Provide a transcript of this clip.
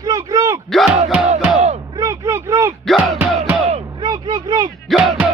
Ruk, ruk! Gol, gol, gol! Ruk, ruk, ruk! Gol, gol, gol! Ruk, ruk, ruk! Gol, gol!